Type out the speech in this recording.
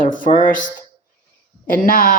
First. And now,